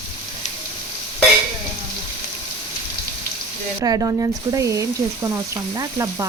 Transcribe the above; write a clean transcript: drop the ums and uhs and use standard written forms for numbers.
Fried onions కూడా ఏం చేసుకోని అవసరం లే, అట్లా.